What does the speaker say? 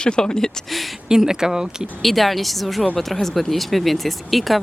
Przypomnieć inne kawałki. Idealnie się złożyło, bo trochę zgłodniliśmy, więc jest i kawa,